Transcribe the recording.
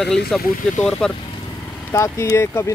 नकली सबूत के तौर पर, ताकि ये कभी।